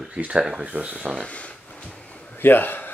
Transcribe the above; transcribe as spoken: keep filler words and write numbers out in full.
He's technically supposed to sign. Yeah.